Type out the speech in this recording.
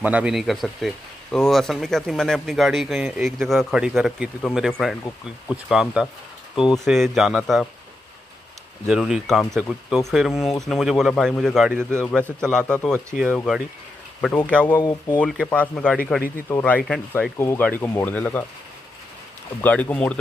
मना भी नहीं कर सकते। तो असल में क्या थी, मैंने अपनी गाड़ी कहीं एक जगह खड़ी कर रखी थी, तो मेरे फ्रेंड को कुछ काम था तो उसे जाना था ज़रूरी काम से कुछ। तो फिर उसने मुझे बोला भाई मुझे गाड़ी दे दे। वैसे चलाता तो अच्छी है वो गाड़ी, बट वो क्या हुआ, वो पोल के पास में गाड़ी खड़ी थी तो right hand side को वो गाड़ी को मोड़ने लगा। अब गाड़ी को मोड़ते